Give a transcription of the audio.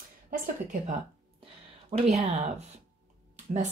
Let's look at Kipper. What do we have?